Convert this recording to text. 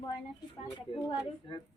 Boina si pasa kuharu.